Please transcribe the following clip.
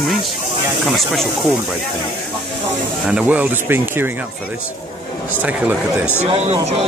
Kind of special cornbread thing. And the world has been queuing up for this. Let's take a look at this.